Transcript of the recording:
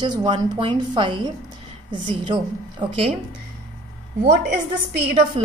Is 1.50. Okay. What is the speed of